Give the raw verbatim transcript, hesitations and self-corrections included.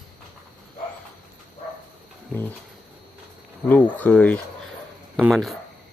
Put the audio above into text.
นี่ ลูกเคย น้ำมัน